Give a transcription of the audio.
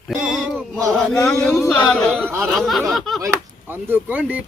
మహనీయులారా. అందుకోండి.